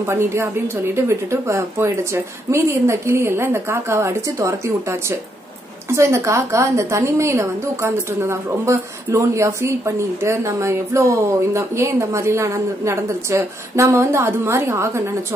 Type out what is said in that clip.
பண்ணிட்டியா அப்படின்னு சொல்லிட்டு விட்டுட்டு போயிடுச்சு. மீதி இருந்த கிளியெல்லாம் இந்த காக்காவை அடிச்சு துரத்தி விட்டாச்சு. சோ இந்த காக்கா இந்த தனிமையில வந்து உட்கார்ந்துட்டு இருந்ததா, ரொம்ப லோன்லியா ஃபீல் பண்ணிட்டு, நம்ம எவ்வளோ ஏன் இந்த மாதிரி எல்லாம் நடந்துருச்சு, நம்ம வந்து அது மாதிரி ஆக நினைச்சோம்.